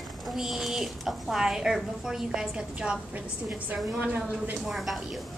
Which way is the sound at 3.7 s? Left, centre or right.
Right.